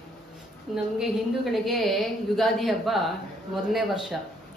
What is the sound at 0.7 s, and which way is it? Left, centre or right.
A woman's voice, centre.